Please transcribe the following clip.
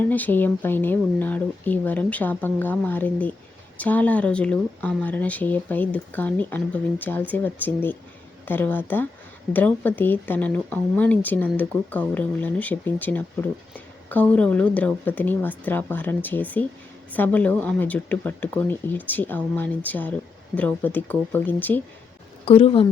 మరణశయ్యపైనే ఉన్నాడు. ఈ వరం శాపంగా మారింది. చాలా రోజులు ఆ మరణశయ్యపై దుఃఖాన్ని అనుభవించాల్సి వచ్చింది. తరువాత ద్రౌపది తనను అవమానించినందుకు కౌరవులను శపించినప్పుడు కౌరవులు ద్రౌపదిని వస్త్రాపహరణ చేసి సభలో ఆమె జుట్టు పట్టుకొని ఈడ్చి అవమానించారు. ద్రౌపది కోపగించి కురు.